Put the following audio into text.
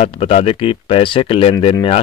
बता दें कि पैसे के लेन देन में आज।